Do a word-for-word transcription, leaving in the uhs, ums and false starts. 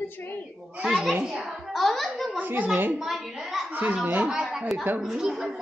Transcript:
Excuse me. All of the ones that Excuse me. like my, that Excuse me. Hey, come.